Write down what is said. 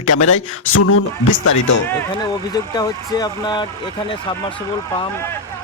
ক্যামেরায় শুনুন বিস্তারিত। এখানে অভিযোগটা হচ্ছে আপনার এখানে সাবমার্সিবল পাম্প।